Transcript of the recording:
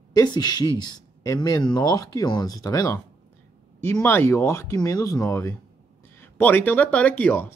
Esse x é menor que 11, tá vendo? Ó? E maior que menos 9. Porém, tem um detalhe aqui, ó.